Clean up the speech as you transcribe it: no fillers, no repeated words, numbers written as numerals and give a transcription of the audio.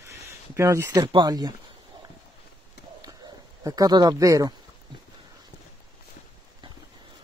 È pieno di sterpaglie. Peccato davvero.